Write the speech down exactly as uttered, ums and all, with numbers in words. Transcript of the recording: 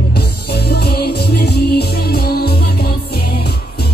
Pojedźmy dzisiaj na wakacje.